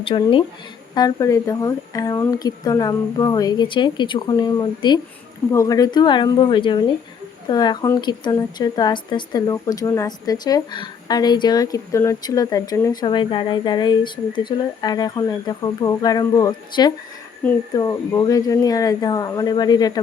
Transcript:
জন্যে। তারপরে দেখো এখন কীর্তন আরম্ভ হয়ে গেছে, কিছুক্ষণের মধ্যেই ভোগারতিও আরম্ভ হয়ে যাবে। তো এখন কীর্তন হচ্ছে, তো আস্তে আস্তে লোকজন আসতেছে। আর এই জায়গায় কীর্তন হচ্ছিলো, তার জন্য সবাই দাঁড়ায় দাঁড়ায় শুনতেছিল। আর এখন দেখো ভোগ আরম্ভ হচ্ছে। তো ভোগের জন্য আর দেখো আমাদের বাড়ির একটা।